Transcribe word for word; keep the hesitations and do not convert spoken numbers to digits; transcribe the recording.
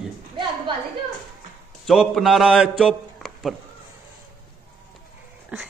चुप नारा है, चुप। पर।